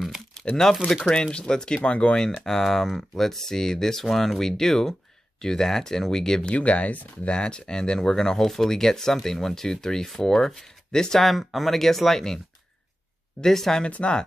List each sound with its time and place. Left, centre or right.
0.8 s speech: centre
1.1 s speech: left
2.4 s speech: centre
6.5 s speech: left; by 11.1 s centre
11.1 s speech: centre
13.4 s speech: centre
13.8 s speech: left